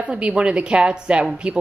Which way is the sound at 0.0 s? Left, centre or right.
Centre.